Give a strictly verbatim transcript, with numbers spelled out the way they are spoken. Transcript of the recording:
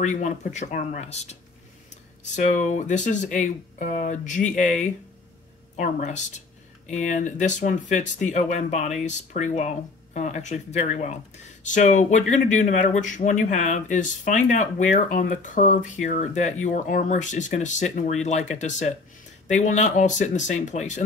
You want to put your armrest. So this is a uh, G A armrest, and this one fits the O M bodies pretty well, uh, actually very well. So what you're gonna do, no matter which one you have, is find out where on the curve here that your armrest is gonna sit and where you'd like it to sit. They will not all sit in the same place. And